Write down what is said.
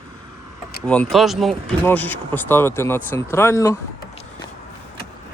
Вантажну підножечку поставити на центральну.